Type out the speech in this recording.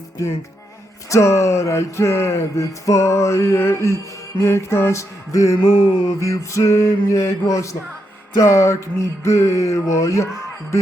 Piękne. Wczoraj, kiedy twoje imię ktoś wymówił przy mnie głośno, tak mi było, jakby.